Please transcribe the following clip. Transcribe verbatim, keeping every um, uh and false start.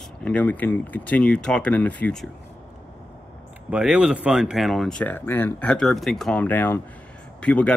And then we can continue talking in the future. But it was a fun panel and chat, man. After everything calmed down, people got